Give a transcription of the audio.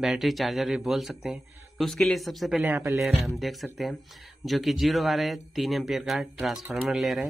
Battery charger भी बोल सकते हैं। तो उसके लिए सबसे पहले यहाँ पे ले रहे हैं, हम देख सकते हैं जो कि 0 वाले 3 एम्पियर का ट्रांसफार्मर ले रहे हैं।